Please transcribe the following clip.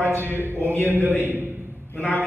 Face 1000 de lei. În